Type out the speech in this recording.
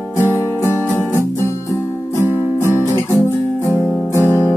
(no speech)